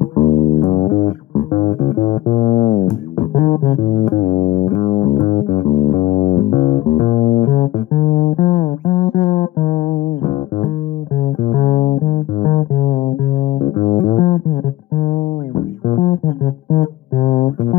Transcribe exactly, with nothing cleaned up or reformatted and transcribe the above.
(no speech)